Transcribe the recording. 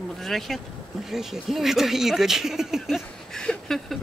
Моджахед. Моджахед. Ну, это Игорь.